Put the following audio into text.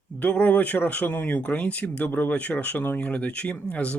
Доброго вечора, шановні українці, доброго вечора, шановні глядачі. З